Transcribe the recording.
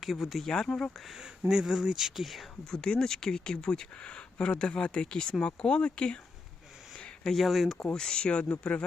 Такий буде ярмарок, невеличкі будиночки, в яких будуть продавати якісь смаколики. Ялинку ось ще одну привезли.